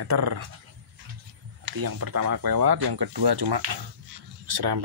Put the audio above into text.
Berarti yang pertama kelewat, yang kedua cuma serempet.